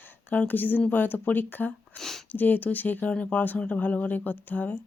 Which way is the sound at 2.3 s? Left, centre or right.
Left.